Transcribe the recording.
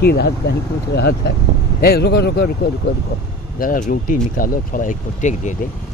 रहत, कहीं कुछ रहत है। ए रुको रुको रुको रुको रुको, जरा रोटी निकालो, थोड़ा एक टेक दे दे।